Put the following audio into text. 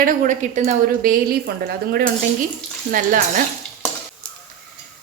കൂടെ കിട്ടുന്ന ഒരു ബേ ലീഫ് ഉണ്ടല്ലോ, അതും കൂടെ ഉണ്ടെങ്കിൽ നല്ലതാണ്.